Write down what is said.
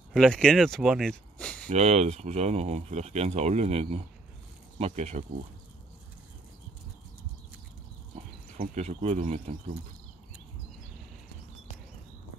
Vielleicht gehen ja zwei nicht. Ja, das muss ich auch noch haben. Vielleicht gehen sie alle nicht. Ne? Mag ja schon gut. Fängt ja schon gut an mit dem Klump.